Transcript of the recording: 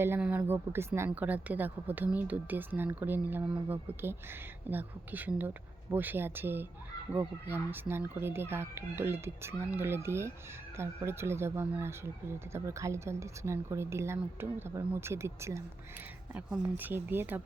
এলাম আমার গপুকে স্নান করাতে। দেখো প্রথমেই দুধ দিয়ে স্নান করিয়ে নিলাম আমার গপুকে। দেখো কি সুন্দর বসে আছে। গপুকে আমি স্নান করিয়ে দিয়ে গা একটু দলে দিচ্ছিলাম, দলে দিয়ে তারপরে চলে যাব আমার আসল পুজোতে। তারপরে খালি জল দিয়ে স্নান করে দিলাম একটু, তারপরে মুছে দিচ্ছিলাম। এখন মুছিয়ে দিয়ে তারপর।